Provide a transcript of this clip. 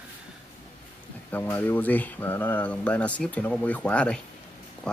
Dòng DOG và nó là dòng Dynashift thì nó có một cái khóa ở đây.